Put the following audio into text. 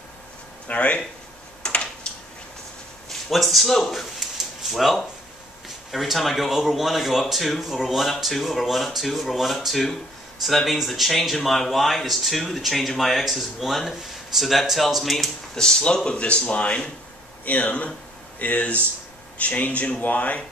All right? What's the slope? Well, every time I go over 1, I go up 2, over 1, up 2, over 1, up 2, over 1, up 2. So that means the change in my y is 2, the change in my x is 1. So that tells me the slope of this line, m, is change in y.